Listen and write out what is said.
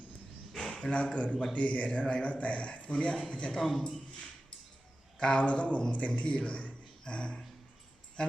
เวลาเกิดอุบัติเหตุอะไรแล้วแต่ตรงนี้มันจะต้อง กาวเราต้องลงเต็มที่เลยนะ